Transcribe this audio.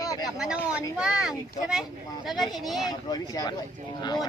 ก็กลับมานอนว่างใช่ไหมแล้วก็ทีนี้ รอยวิชาด้วย โม